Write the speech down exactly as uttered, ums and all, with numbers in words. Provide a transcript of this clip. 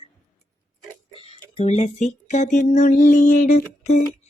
തുളസിക്കതിർ നുള്ളിയെടുത്ത്.